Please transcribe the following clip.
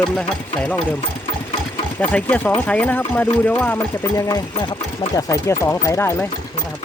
มนะครับ ใส่ร่องเดิม จะใส่เกียร์สองไถนะครับ มาดูเดี๋ยวว่ามันจะเป็นยังไงนะครับ มันจะใส่เกียร์สองไถได้ไหมนะครับ